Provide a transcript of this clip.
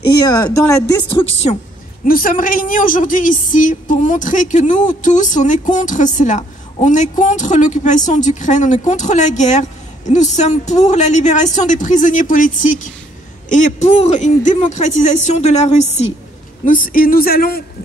Et dans la destruction. Nous sommes réunis aujourd'hui ici pour montrer que nous tous, on est contre cela. On est contre l'occupation d'Ukraine, on est contre la guerre. Nous sommes pour la libération des prisonniers politiques et pour une démocratisation de la Russie. Et nous allons